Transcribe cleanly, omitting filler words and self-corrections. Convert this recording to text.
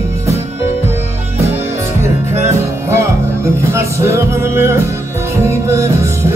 It's getting kind of hard looking myself in the mirror, keeping it straight.